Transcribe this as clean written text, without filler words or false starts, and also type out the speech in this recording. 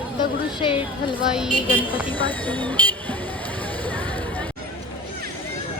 Dagdusheth Halwai Ganpati पासून.